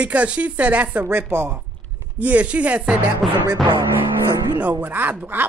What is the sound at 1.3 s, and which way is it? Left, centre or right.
Speech, right.